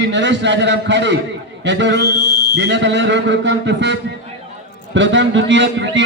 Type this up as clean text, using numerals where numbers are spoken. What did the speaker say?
नरेश राजाराम खाडे याच्यावरून देण्यात आलेली रोख रक्कम तसेच प्रथम, द्वितीय, तृतीय.